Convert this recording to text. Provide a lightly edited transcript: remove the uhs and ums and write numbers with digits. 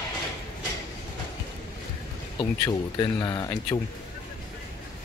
Ông chủ tên là anh Trung.